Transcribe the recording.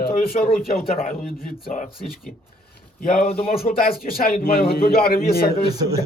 То що руки втираю від цього, свічки. Я думав, що та з кишені, думаю, доляри вісати.